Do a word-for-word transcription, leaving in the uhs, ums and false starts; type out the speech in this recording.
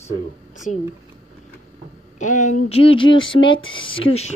Sue. Sue. And Juju Smith-Schuster.